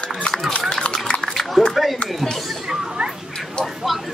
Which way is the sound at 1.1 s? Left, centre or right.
Left.